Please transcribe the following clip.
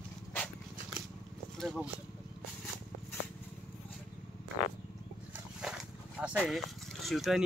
इकडे बघू शकता, असं आहे. शिवटानी.